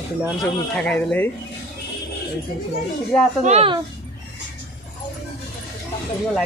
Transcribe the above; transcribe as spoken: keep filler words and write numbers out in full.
ପିଲାମାନେ ସବୁ ମିଠା ଖାଇଦେଲେ। ଏଇ ଏଇ ସବୁ ଛିଡ଼ା ହେଇକି। ଟିକେ ହାତ।